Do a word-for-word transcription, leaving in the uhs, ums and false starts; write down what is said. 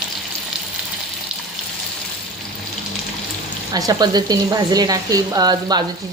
अशा पद्धतीने भाजले ना की बाजूची.